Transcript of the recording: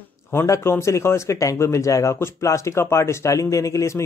Honda Chrome से लिखा हुआ इसके टैंक पे मिल जाएगा। कुछ प्लास्टिक का पार्ट स्टाइलिंग देने के लिए इसमें।